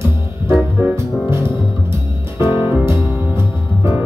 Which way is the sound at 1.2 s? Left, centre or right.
Right.